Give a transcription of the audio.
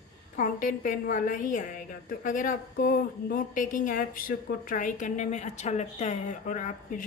Fountain pen वाला ही आएगा। तो अगर आपको note taking apps को ट्राई करने में अच्छा लगता है और आप